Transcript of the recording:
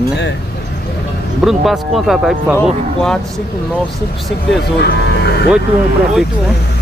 Né? É. Bruno, passa o contato aí, por favor. 94595518. 81 prefixo, né?